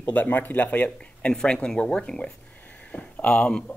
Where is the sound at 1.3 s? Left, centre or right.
Centre.